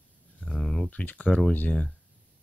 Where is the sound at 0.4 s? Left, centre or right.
Centre.